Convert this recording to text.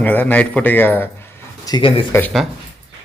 కదా, నైట్ పూట ఇక చికెన్ తీసుకొచ్చిన.